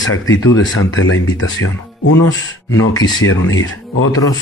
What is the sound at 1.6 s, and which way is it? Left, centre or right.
Speech, left.